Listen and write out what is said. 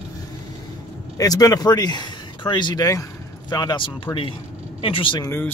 It's been a pretty crazy day. Found out some pretty interesting news.